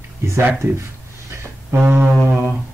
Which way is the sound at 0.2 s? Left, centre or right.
Right.